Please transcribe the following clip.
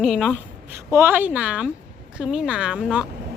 นี่เนาะโอ้ยหนามคือมีหนามเนาะ